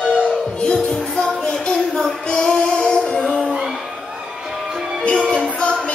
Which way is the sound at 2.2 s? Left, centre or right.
Centre.